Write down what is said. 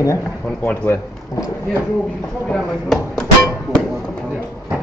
Yeah? 1 to where? Yeah, throw me down like.